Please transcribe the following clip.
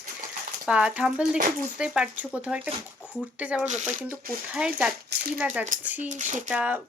বা থাম্বনেল দেখে বুঝতেই পারছো কোথাও একটা ঘুরতে যাওয়ার ব্যাপার, কিন্তু কোথায় যাচ্ছি না যাচ্ছি সেটা।